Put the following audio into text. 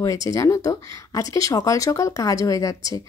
হয়েছে জানো তো, আজকে সকাল সকাল কাজ হয়ে যাচ্ছে।